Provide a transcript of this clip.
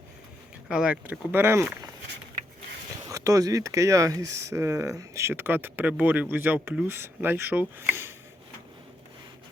Електрику беремо. Хто звідки, я із щитка приборів взяв плюс, знайшов.